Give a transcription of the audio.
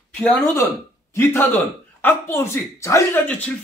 피아노든 기타든 악보 없이 자유자재 칠 수.